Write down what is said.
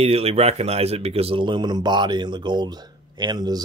Immediately recognize it because of the aluminum body and the gold anodization.